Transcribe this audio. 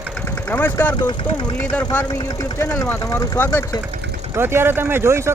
નમસ્કાર દોસ્તો, Muralidhar farming YouTube ચેનલમાં તમારું સ્વાગત છે. તો અત્યારે તમે જોઈ શકો.